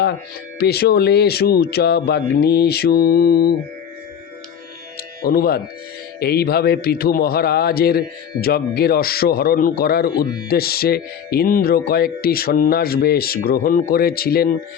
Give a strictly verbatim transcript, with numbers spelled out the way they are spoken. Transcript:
পেশলেষু চ বাগ্নিষু। অনুবাদ: এইভাবে পৃথু মহারাজের যজ্ঞের অশ্বহরণ করার উদ্দেশ্যে ইন্দ্র কয়েকটি সন্ন্যাস বেশ গ্রহণ করেছিলেন।